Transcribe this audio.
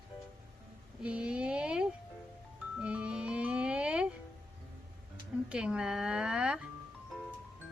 อี อี มันเก่งนะ